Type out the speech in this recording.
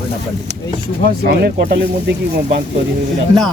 সামনের কটালের মধ্যে কি বাঁধ তৈরি হয়ে গেলে? না।